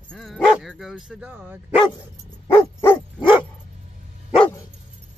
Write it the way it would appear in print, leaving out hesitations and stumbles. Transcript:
There goes the dog.